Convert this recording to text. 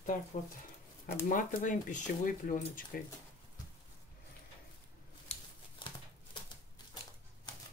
Так вот, обматываем пищевой пленочкой.